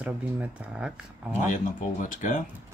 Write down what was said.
Robimy tak. O. Na jedną połóweczkę.